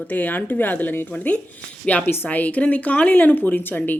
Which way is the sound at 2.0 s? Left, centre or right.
Left.